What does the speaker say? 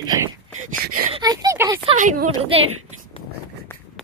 I think I saw him over there.